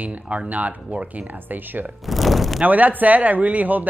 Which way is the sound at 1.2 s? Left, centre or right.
Right.